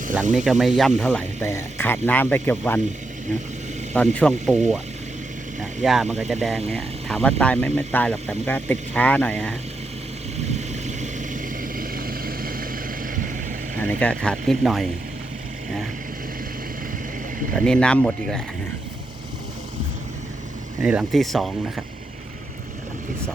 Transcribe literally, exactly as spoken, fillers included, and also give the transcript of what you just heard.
หลังนี้ก็ไม่ย่ำเท่าไหร่ แต่ขาดน้ำไปเกือบวันนะตอนช่วงปูอ่ะ นะหญ้ามันก็จะแดงเงี้ยถามว่าตายไหมไม่ตายหรอกแต่มันก็ติดช้าหน่อยฮะ อันนี้ก็ขาดนิดหน่อย นะ ตอนนี้น้ำหมดอีกแล้ว อันนี้หลังที่สองนะครับ หลังที่สอง